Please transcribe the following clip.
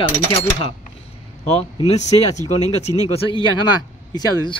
人跳不跑。哦，你们学了几多年个经验都是一样，好吗？一下子就。